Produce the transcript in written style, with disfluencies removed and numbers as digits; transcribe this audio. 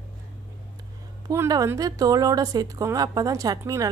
பூண்டை வந்து தோலோடு சேர்த்துக்கோங்க, அப்போ தான் சட்னி.